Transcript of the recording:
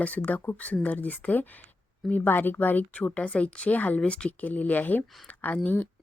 सुद्धा खूप सुंदर दिसते. मी बारीक बारीक छोट्या साईजचे हलवे स्टिक केलेले आहे आणि.